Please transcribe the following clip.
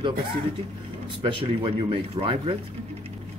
Of acidity, especially when you make rye bread.